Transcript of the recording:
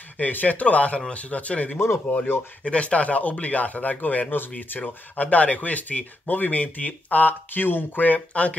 Si è trovata in una situazione di monopolio ed è stata obbligata dal governo svizzero a dare questi movimenti a chiunque, anche.